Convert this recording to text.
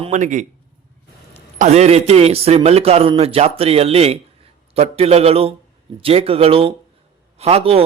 ಅಮ್ಮನಿಗೆ. ಅದೇ ರೀತಿ ಶ್ರೀ ಮಲ್ಲಿಕಾರ್ಜುನ ಜಾತ್ರೆಯಲ್ಲಿ ತೊಟ್ಟಿಲಗಳು, ಜೇಕಗಳು ಹಾಗೂ.